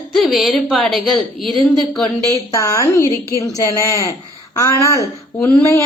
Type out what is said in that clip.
வேறுபாடுகள் இருந்து கொண்டே தான் இருக்கின்றன. ஆனால் உண்மையான